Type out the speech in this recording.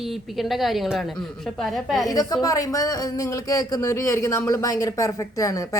ചെയ്യിപ്പിക്കേണ്ട കാര്യങ്ങളാണ്. പക്ഷെ പല ഇതൊക്കെ പറയുമ്പോ നിങ്ങൾ കേൾക്കുന്നവർ വിചാരിക്കും നമ്മൾ ഭയങ്കര പെർഫെക്റ്റ് ആണ്.